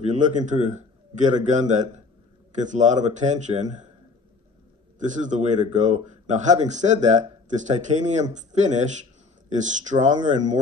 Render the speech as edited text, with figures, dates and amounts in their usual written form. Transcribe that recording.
If you're looking to get a gun that gets a lot of attention, this is the way to go. Now, having said that, this titanium finish is stronger and more